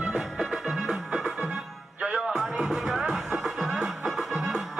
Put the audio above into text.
Yo yo Honey Singh.